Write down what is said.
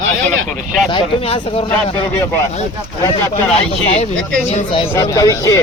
साहेब, तुम्ही असं करू नका. 76 रुपये, 77, 80, 2700.